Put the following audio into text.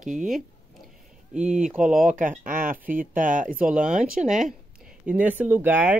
Aqui e coloca a fita isolante, né? E nesse lugar.